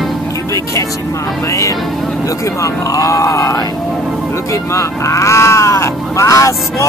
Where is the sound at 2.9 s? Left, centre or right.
Left.